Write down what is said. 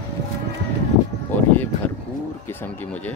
और ये भरपूर किस्म की मुझे।